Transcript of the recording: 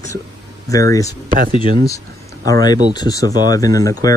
Various pathogens are able to survive in an aquarium.